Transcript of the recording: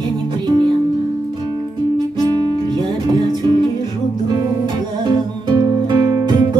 Я непременно, я опять увижу друга. Ты.